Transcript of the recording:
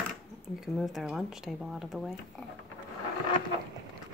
You can move their lunch table out of the way.